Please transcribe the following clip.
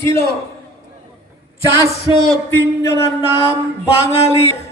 ছিল 403 জনের নাম বাঙালি।